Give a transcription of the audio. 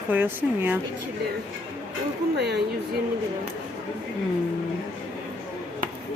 Koyuyorsun ya. İkili. Uygun da yani 120 lira.